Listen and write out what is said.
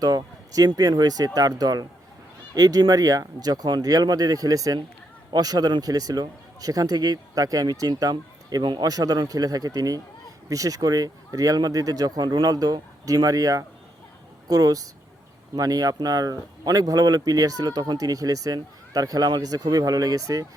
Champion হয়েছে তার দল। এই ডিমারিয়া যখন রিয়াল মাদ্রিদে খেলেছেন, অসাধারণ খেলেছিল, সেখান থেকেই তাকে আমি চিনতাম এবং অসাধারণ খেলে থাকে তিনি। বিশেষ করে রিয়াল মাদ্রিদে যখন রোনালদো, ডিমারিয়া, ক্রোস, মানে আপনার অনেক ভালো ভালো প্লেয়ার ছিল, তখন তিনি খেলেছেন। তার খেলা আমার কাছে খুবই ভালো লেগেছে।